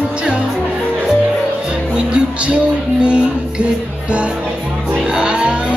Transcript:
When you told me goodbye.